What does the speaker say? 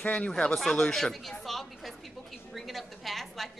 Can you have a solution? Doesn't get solved because people keep bringing up the past like